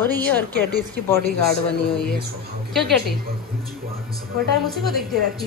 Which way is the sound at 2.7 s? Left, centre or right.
Centre.